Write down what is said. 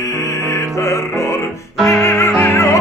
Terror, il mio.